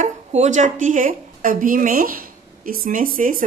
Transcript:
हो जाती है। अभी मैं इसमें से।